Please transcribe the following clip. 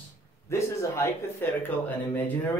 This is a hypothetical and imaginary.